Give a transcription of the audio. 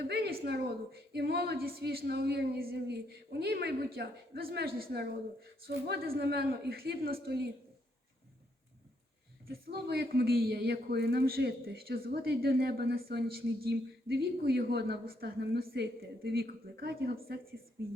Глибинність народу і молодість вічна у вірній землі, у ній майбуття, безмежність народу, свободи знамено і хліб на столі. Це слово, як мрія, якою нам жити, що зводить до неба на сонячний дім, до віку його на вустах нам носити, до віку плекать його в серці своїм.